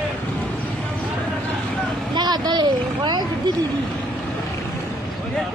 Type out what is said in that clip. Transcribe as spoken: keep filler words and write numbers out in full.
دغه دی غوایي دي دي.